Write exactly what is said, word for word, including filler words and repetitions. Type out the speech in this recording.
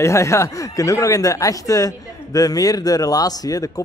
Ja, ja. Je kunt ook nog in de echte, de meer de relatie, hè, de kop.